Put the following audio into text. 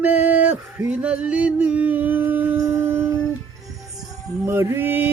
휘날리는 머리.